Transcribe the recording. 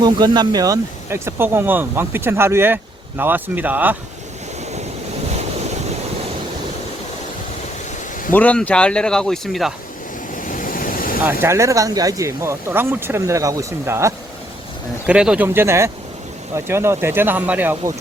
건남면 엑스포공원 왕피천 하류에 나왔습니다. 물은 잘 내려가고 있습니다. 아, 잘 내려가는 게 아니지, 뭐 또랑물처럼 내려가고 있습니다. 그래도 좀 전에 전어 대전어 한 마리하고.